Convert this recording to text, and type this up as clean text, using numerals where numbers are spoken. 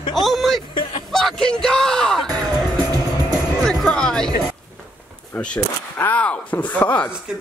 Oh my fucking god! I'm going to cry. Oh shit. Ow! Fuck.